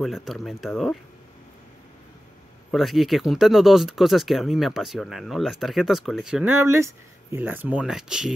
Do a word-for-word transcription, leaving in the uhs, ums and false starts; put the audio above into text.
El Atormentador. Ahora sí que juntando dos cosas que a mí me apasionan, ¿no? Las tarjetas coleccionables y las monas chinas.